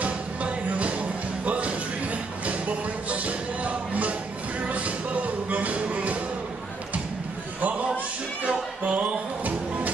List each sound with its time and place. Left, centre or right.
0.0 s music: right
7.6 s a sound: right
8.5 s music: right